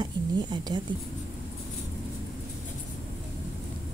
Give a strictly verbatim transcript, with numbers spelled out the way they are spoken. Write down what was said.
Ini ada tiga.